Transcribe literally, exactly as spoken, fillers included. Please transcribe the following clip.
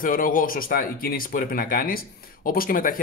Θεωρώ εγώ σωστά η κίνηση που πρέπει να κάνεις. Όπως και με τα χέρια.